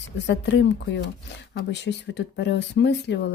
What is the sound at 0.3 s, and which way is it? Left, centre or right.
A woman's voice, left.